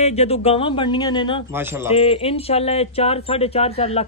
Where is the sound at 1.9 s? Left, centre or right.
Centre.